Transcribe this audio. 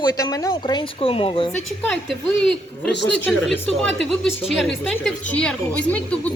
Мене українською мовою. Зачекайте, ви прийшли без черги стали. конфліктувати, ви без черги, Чому ви без черги станьте в чергу, візьміть ту.